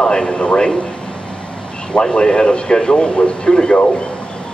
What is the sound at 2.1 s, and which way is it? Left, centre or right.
Speech, left.